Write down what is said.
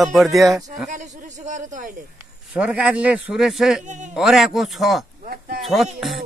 बर्दिया। सरकारले सुरक्षा अराएको छ।